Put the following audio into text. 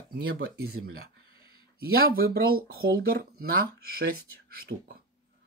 Небо и земля. Я выбрал холдер на 6 штук.